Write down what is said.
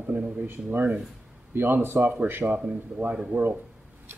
Open innovation learning beyond the software shop and into the wider world.